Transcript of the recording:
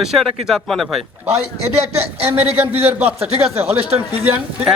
সেটা কি জাত মানে ভাই? ভাই এটা একটা আমেরিকান বীজের বাচ্চা, ঠিক আছে, হলস্টাইন ফ্রিজিয়ান।